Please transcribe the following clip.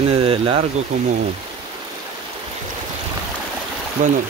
Tiene de largo como, bueno,